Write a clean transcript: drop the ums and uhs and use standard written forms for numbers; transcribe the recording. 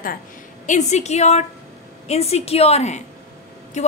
है। इनसिक्योर हैं कि वो।